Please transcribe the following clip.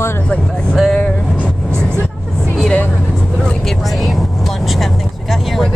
One is like back there eating. They gave us like lunch kind of things we got here, like.